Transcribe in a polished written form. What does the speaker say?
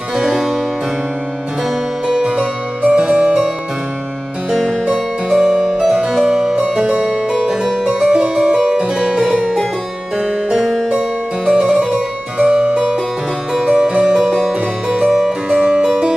(no speech)